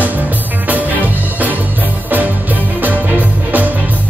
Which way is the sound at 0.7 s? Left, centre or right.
Right.